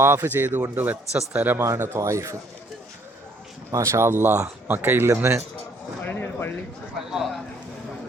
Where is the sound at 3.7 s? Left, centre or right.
Right.